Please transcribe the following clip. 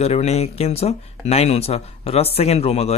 गऱ्यो भने के हुन्छ? 9 हुन्छ। र सेकेन्ड रोमा गएर।